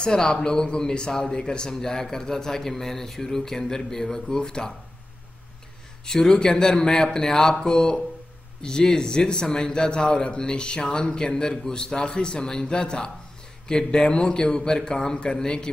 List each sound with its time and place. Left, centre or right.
0.0 s a man's voice: centre
6.2 s a man's voice: left